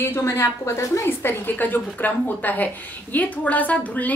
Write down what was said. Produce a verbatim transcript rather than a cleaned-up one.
ये जो मैंने आपको बताया था ना, इस तरीके का जो बुकरम होता है, ये थोड़ा सा धुलने।